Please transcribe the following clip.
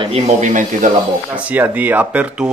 i movimenti della bocca, sia di apertura.